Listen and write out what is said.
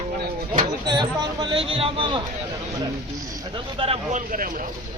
51માં લઈ ગઈ આમાં. તારા ફોન કરે હમણાં.